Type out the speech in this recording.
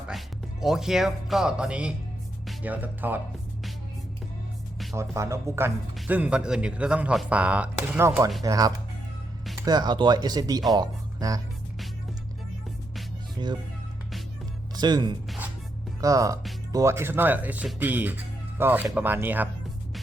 ไปโอเคครับก็ตอนนี้ เดี๋ยวจะถอดฝาโน้ตบุ๊กกัน ซึ่งก่อนอื่นเดี๋ยวก็ต้องถอดฝา external ก่อนนะครับ เพื่อเอาตัว SSD ออกนะ ซึ่ง ก็ตัว external SSD ก็เป็นประมาณนี้ครับ